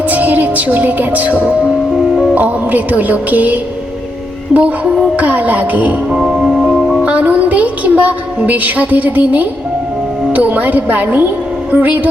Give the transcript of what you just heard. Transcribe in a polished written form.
ছেড়ে চলে গেছো অমৃত লোকে বহুকাল আগে। আনন্দে কিংবা বিষাদের দিনে তোমার বাণী হৃদয়।